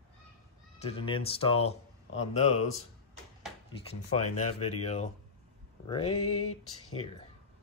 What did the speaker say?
Did an install on those. You can find that video right here.